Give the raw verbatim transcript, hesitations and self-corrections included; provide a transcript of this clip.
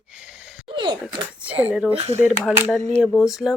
ছেলের ওষুধের ভান্ডার নিয়ে বসলাম।